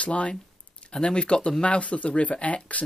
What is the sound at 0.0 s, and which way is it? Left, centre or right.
Speech, left.